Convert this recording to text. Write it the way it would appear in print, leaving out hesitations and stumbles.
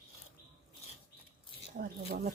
Abantu.